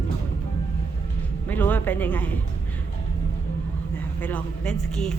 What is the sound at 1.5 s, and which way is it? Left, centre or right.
Speech, centre.